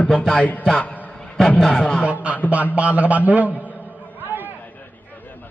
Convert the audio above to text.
ดวงใจจะ จับสลาก ฟุตบอลอนุบาลบานและบานม่วง